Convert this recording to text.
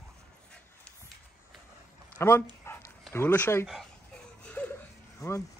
Come on, do a shake. Come on.